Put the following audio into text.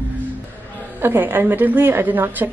Okay, admittedly, I did not check